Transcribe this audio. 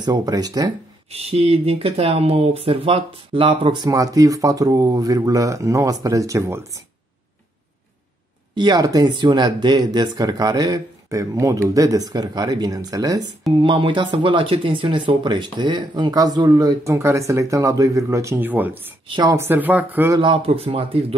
Se oprește și, din câte am observat, la aproximativ 4,19 volți. Iar tensiunea de descărcare, pe modul de descărcare, bineînțeles, m-am uitat să văd la ce tensiune se oprește în cazul în care selectăm la 2,5 volți. Și am observat că la aproximativ